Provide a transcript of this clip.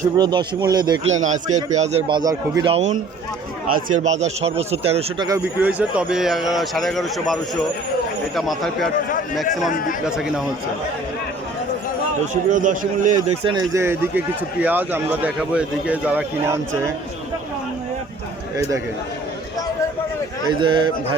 সুপ্রিয় দর্শক মূল্যে দেখলেন আজকের পেঁয়াজের বাজার খুবই ডাউন। আজকের বাজার সর্বোচ্চ 1300 টাকা বিক্রি হয়েছে, তবে 1150, 1200 এটা মাথার পেঁয়াজ ম্যাক্সিমাম বেচা কিনা হচ্ছে। তো সুপ্রিয় দর্শক মূল্যে দেখছেন এই যে এদিকে কিছু পেঁয়াজ আমরা দেখাবো, এদিকে যারা কিনে আনছে, এই দেখেন এই যে ভাই।